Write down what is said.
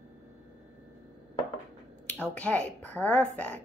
Okay, perfect.